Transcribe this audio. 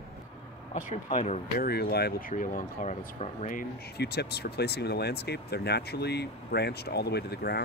Austrian pine are a very reliable tree along Colorado's Front Range. A few tips for placing them in the landscape. They're naturally branched all the way to the ground.